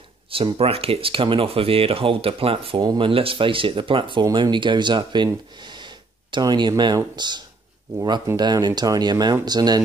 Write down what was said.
Some brackets coming off of here to hold the platform, and let's face it, the platform only goes up in tiny amounts, or up and down in tiny amounts, and then